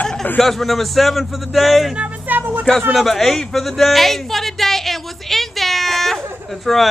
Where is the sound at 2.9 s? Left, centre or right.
Centre.